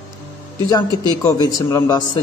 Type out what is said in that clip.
Dijangkiti COVID-19.